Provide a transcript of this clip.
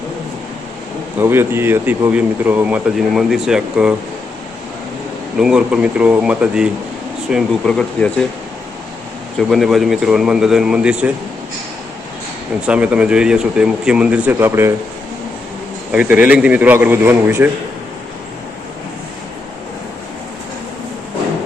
ભવ્યથી અતિ ભવ્ય મિત્રો માતાજીનું મંદિર છે. એક ડુંગર પર મિત્રો માતાજી સ્વયંભૂ પ્રગટ થયા છે. જો બંને બાજુ મિત્રો હનુમાન દાદાનું મંદિર છે અને સામે તમે જોઈ રહ્યા છો તે મુખ્ય મંદિર છે. તો આપણે આવી રીતે રેલિંગથી મિત્રો આગળ વધવાનું હોય છે.